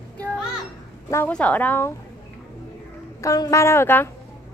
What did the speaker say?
Đâu có sợ đâu. Con ba đâu rồi con?